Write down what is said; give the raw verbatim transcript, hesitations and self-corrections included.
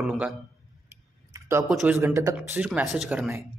लूँगा। तो आपको चौबीस घंटे तक सिर्फ मैसेज करना है।